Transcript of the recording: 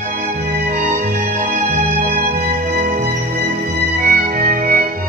(no speech)